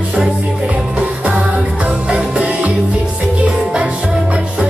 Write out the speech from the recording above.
Секрет. А кто такие фиксики? Большой-большой.